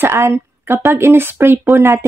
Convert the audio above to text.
Saan kapag in-spray po natin